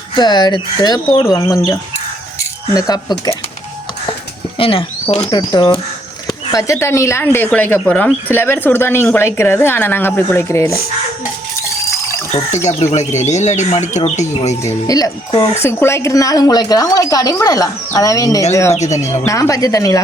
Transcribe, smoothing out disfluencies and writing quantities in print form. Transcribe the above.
இப்போ எடுத்து போடுவோம் கொஞ்சம் இந்த கப்புக்கு. என்ன போட்டுட்டு பச்சை தண்ணியிலாண்டு குழைக்க போகிறோம். சில பேர் சுடு தண்ணியும் குழைக்கிறது, ஆனால் நாங்கள் அப்படி குழைக்கிறே இல்லை. ரொட்டிக்கு அப்படி குழைக்கிறீங்களே, இல்லாட்டி மடிக்க ரொட்டிக்கு குழைக்கிறீங்களே? இல்லை, குழைக்கிறனாலும் குழைக்கலாம், குழைக்காட்டியும் விடலாம். அதான் வேண்டியது. பச்சை தண்ணியில். நான் பச்சை தண்ணியில்.